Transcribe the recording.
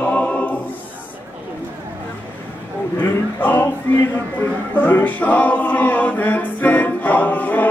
Glück auf, ihr Glück auf, ihr.